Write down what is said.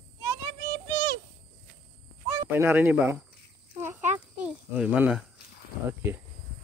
Ada pipis. Ngapain hari ini, Bang? Naik sapi. Oh, mana? Oke.